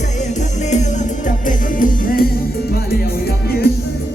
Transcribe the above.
ใจคักแน่ลังจะเป็นผู้แพ้มาเลี้ยวยับยืน